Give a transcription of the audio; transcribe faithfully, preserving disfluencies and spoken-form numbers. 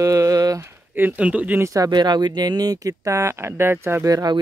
Eh, in, untuk jenis cabai rawitnya ini kita ada cabai rawit.